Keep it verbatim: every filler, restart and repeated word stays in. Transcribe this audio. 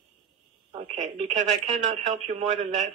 Okay, because I cannot help you more than that.